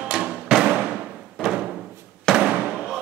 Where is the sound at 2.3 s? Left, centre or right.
Centre.